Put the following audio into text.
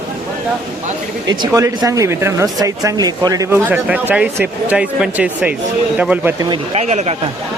याची क्वालिटी चांगली आहे मित्रांनो, साईज चांगली आहे, क्वालिटी बघू शकता. 40 45 45 साईज, डबल पत्तीमध्ये. काय गेलं काका?